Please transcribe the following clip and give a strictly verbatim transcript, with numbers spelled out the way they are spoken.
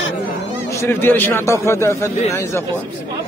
الشريف ديالي شنو عطاوك في هذا في هذا المعيز أخويا؟